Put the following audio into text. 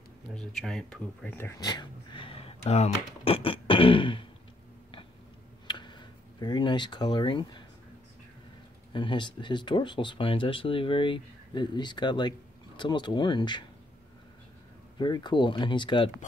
There's a giant poop right there too. Very nice coloring. And his dorsal spine's actually very, he's got like, it's almost orange. Very cool. And he's got